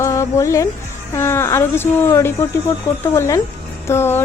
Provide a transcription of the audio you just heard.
বললেন, আরও কিছু রিপোর্ট টিপোর্ট করতে বললেন। তো।